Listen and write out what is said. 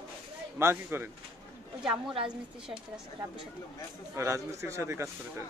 মা কি করেন? ওই যে আম্মু রাজমিস্ত্রির সাথে কাজ করে, আব্বুর সাথে। রাজমিস্ত্রির সাথে কাজ করে।